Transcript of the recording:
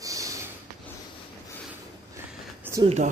Still dark.